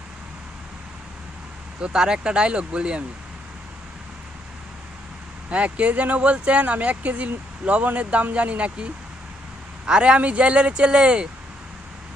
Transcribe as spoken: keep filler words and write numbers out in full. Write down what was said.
তো তার একটা ডায়লগ বলি আমি। হ্যাঁ, কে যেন বলছেন আমি এক কেজি লবণের দাম জানি নাকি? আরে আমি জেলের ছেলে।